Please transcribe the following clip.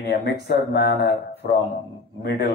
In a mixed manner from middle.